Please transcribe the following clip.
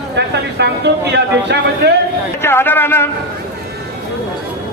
त्यांना मी सांगतो की या देशामध्ये आधारानं.